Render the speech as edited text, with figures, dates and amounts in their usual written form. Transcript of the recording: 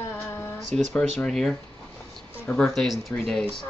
See this person right here? Her birthday is in 3 days.